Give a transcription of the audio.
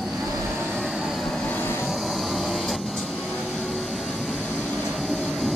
(no speech)